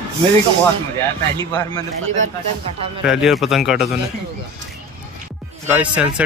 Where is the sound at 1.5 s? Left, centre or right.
Centre.